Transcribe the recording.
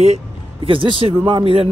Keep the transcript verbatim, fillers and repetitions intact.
Because this shit remind me of that.